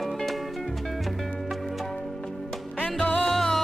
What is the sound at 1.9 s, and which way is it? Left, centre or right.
Music, centre.